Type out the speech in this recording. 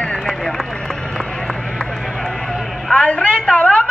En el medio. Alreta, vamos.